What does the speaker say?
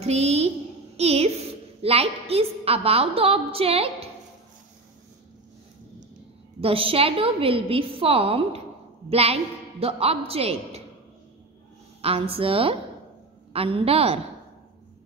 3. If light is above the object, the shadow will be formed blank the object. Answer, under.